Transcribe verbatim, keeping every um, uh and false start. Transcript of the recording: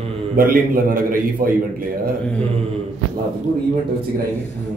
பெர்லின்ல நடக்கிற ஈஃபா ஈவெண்ட்லயா எல்லாத்துக்கும் ஒரு ஈவெண்ட் வச்சுக்கிறாங்க.